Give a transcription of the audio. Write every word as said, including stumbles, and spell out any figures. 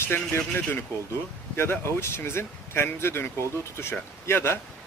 İçlerinin birbirine dönük olduğu ya da avuç içimizin kendimize dönük olduğu tutuşa ya da